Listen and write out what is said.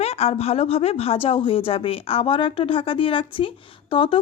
আর ভালোভাবে ভাজাও হয়ে যাবে। আবারও একটা ঢাকা দিয়ে রাখছি। তত।